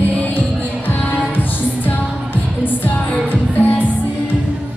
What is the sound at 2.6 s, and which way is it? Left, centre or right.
Music, left.